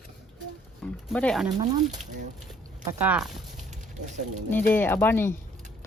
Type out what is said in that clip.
บ่ได้เอานั้นมานำ ตะกร้า นี่เด้ เอาบ่นี่